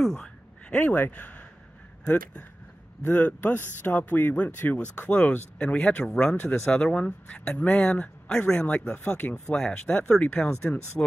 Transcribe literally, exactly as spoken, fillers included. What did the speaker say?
Anyway, the bus stop we went to was closed, and we had to run to this other one. And man, I ran like the fucking Flash. That thirty pounds didn't slow